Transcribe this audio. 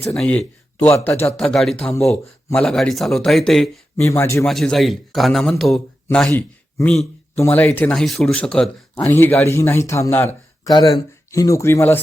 नाहीये. तू आत्ताच्या आत्ता गाडी थांबव, मला गाडी चालवता येते, मी माझी माझी जाईल. कान्हा म्हणतो, नाही, मी तुम्हाला इथे नाही सोडू शकत आणि ही गाडीही नाही थांबणार, कारण ही नोकरी मला.